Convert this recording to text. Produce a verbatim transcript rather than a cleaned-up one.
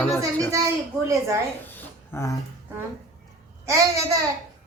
মাছ এমনি যায় গলে যায়। হ্যাঁ। হ্যাঁ। এই এই দেখ।